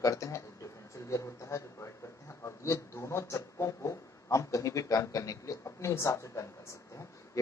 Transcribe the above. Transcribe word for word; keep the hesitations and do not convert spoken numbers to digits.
करते हैं, एक डिफरेंशियल गियर होता है जो प्रोवाइड करते हैं, और ये दोनों चक्कों को हम कहीं भी टर्न करने के लिए अपने हिसाब से टर्न कर सकते हैं। ये।